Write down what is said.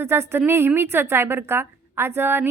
असतं, नेहमीचंच आहे बरं का आज. आणि.